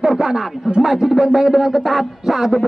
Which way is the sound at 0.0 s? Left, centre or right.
Centre.